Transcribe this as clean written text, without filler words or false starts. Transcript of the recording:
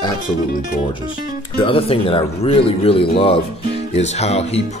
Absolutely gorgeous. The other thing that I really, really love is how he